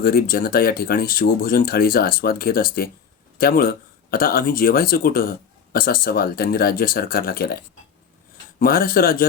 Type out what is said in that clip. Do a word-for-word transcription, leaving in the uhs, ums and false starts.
गरीब जनता या ठिकाणी शिवभोजन थाळीचा आस्वाद घेत असते. त्यामुळं आता आम्ही जेवायचं कुठं, असा सवाल त्यांनी राज्य सरकारला केला आहे. महाराष्ट्र राज्यात.